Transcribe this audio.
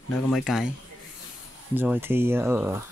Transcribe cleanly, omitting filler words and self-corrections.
Nó có mấy cái. Rồi thì ở.